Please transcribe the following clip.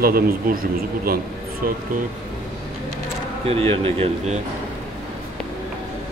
Ayarladığımız burcumuzu buradan soktuk. Geri yerine geldi.